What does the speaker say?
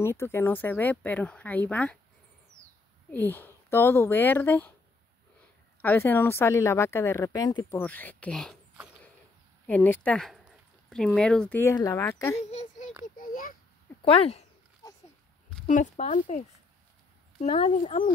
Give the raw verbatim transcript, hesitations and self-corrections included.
Que no se ve, pero ahí va. Y todo verde. A veces no nos sale la vaca de repente porque en estos primeros días la vaca. ¿Cuál? No me espantes. Nadie, vámonos.